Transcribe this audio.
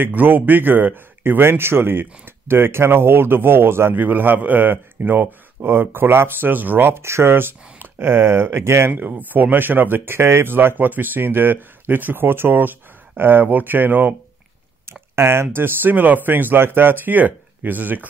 Grow bigger, eventually they cannot hold the walls, and we will have, collapses, ruptures, again, formation of the caves like what we see in the Litli-Hrútur volcano, and similar things like that here. This is a